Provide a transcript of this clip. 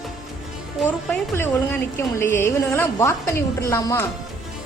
ஒரு பையப்புள்ளை ஒழுங்கா நிற்க முடியலையே, இவனுங்கெல்லாம் பாத் பண்ணி விட்டுறலாமா?